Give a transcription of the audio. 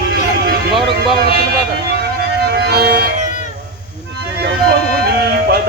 ఇంకొకడు కూర్చుని పోతాడు. ఎవ్వరు నీ పద.